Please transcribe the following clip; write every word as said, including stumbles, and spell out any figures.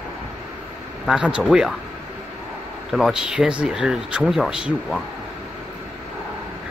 大家看走位啊，这老拳师也是从小习武啊。